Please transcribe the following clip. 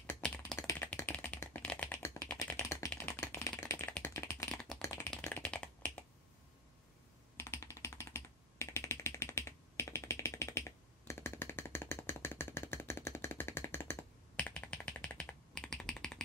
(no speech)